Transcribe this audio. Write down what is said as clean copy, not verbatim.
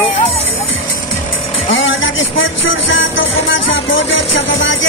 Oh, nag-sponsor sa ato kuman sa Bodot sa Babaje.